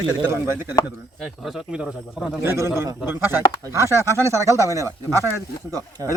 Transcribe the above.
ধরুন ভাই, দেখে দেখে ধরুন। এই ধরো, তুমি ধরো একবার। এই ধরুন ধরুন ধরুন, ফাঁসাই ফাঁসাই ফাঁসানি সারা খেলতাম এনে ভাই, ফাঁসাই দিচ্ছি তো।